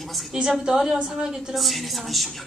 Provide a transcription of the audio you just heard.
이제부터 어려운 상황에 들어갑니다.